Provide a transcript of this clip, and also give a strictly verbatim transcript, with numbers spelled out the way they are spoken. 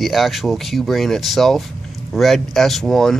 The actual QBrain itself, red S one.